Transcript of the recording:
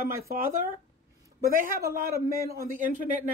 My father, but they have a lot of men on the internet now.